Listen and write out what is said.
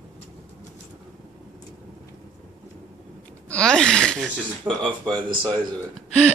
He's just put off by the size of it.